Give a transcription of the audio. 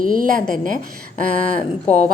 എല്ലാം തന്നെ പോവാൻ.